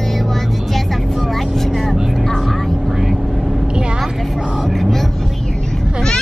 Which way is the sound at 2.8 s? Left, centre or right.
Centre.